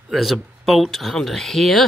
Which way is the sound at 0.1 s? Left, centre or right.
Centre.